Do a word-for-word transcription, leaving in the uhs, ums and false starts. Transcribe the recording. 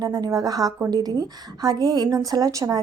ನಾನು ಇವಾಗ ಹಾಕ್ಕೊಂಡಿದ್ದೀನಿ. ಹಾಗೆ ಇನ್ನೊಂದು ಸಲ ಚೆನ್ನಾಗಿ.